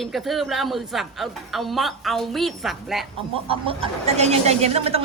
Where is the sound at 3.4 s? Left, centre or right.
Centre.